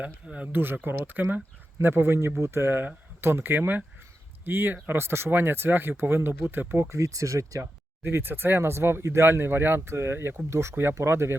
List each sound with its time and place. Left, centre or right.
0.0 s speech: centre; by 7.7 s right
8.0 s speech: right